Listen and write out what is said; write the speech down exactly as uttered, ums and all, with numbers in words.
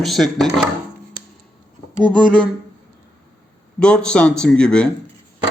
Yükseklik. Bu bölüm dört santim gibi.